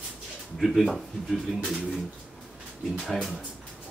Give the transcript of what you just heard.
Dribbling the urine in time.